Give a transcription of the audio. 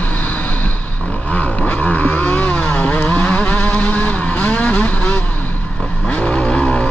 (no speech)